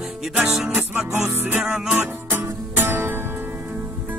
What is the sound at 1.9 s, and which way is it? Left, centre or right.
Music, right.